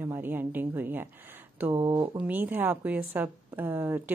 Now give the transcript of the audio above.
हमारी एंडिंग हुई है। तो उम्मीद है आपको ये सब।